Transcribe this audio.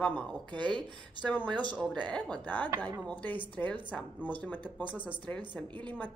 Vama, ok. Što imamo još ovdje? Evo, da, imamo ovdje i strelca. Možda imate posla sa strelcem ili imate